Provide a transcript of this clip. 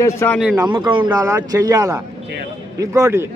చేస్తా అని నమ్మకం ఉండాలా, చెయ్యాలా. ఇంకోటి.